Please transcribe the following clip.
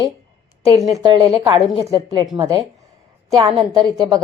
तेल नितळलेले काढून घेतलेत प्लेटमध्ये. त्यानंतर इथे बघा.